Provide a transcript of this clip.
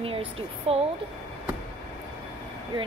Mirrors do fold. Your